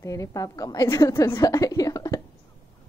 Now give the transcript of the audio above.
धेरै पाप कमाइ जस्तो छ।